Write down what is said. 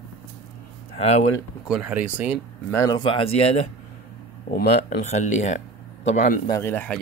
نحاول نكون حريصين ما نرفعها زيادة وما نخليها. طبعا باغي لها حاجة.